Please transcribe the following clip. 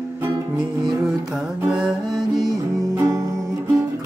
見るために。